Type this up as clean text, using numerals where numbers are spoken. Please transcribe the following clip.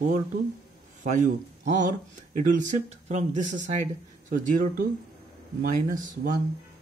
4 to 5, or it will shift from this side, so 0 to minus 1.